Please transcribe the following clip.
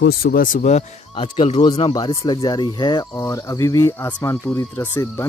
सुबह सुबह आजकल रोज़ ना बारिश लग जा रही है और अभी भी आसमान पूरी तरह से बंद।